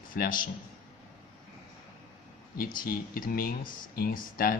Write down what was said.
Flashing. It means instead.